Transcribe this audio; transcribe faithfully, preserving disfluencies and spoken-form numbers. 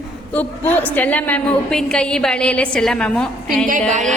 ಉಪ್ಪು Stella ma'am, ಉಪ್ಪಿನಕಾಯಿ, ಬಾಳೆ ಎಲೆ ಸ್ಟೆಲ್ಲಾ ಮ್ಯಾಮು. ಉಪ್ಪಿನಕಾಯಿ, ಬಾಳೆ.